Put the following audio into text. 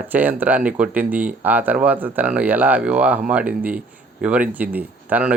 మత్స్యయంత్రాన్ని కొట్టింది, ఆ తర్వాత తనను ఎలా వివాహమాడింది వివరించింది. తనను.